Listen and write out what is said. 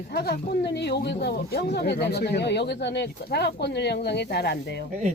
사각 꽃눈이 여기서 형성이 되거든요. 여기서는 사각 꽃눈 형성이 잘 안 돼요.